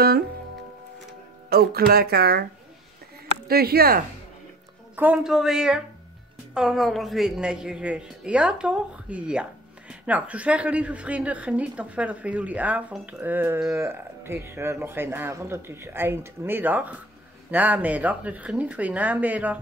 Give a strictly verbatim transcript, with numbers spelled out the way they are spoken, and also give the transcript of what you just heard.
Ook lekker. Dus ja, komt wel weer. Als alles weer netjes is. Ja toch? Ja. Nou, ik zou zeggen, lieve vrienden, geniet nog verder van jullie avond. Uh, het is uh, nog geen avond, het is eindmiddag, namiddag. Dus geniet van je namiddag.